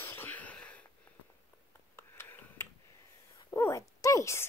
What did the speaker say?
Ooh, a dice.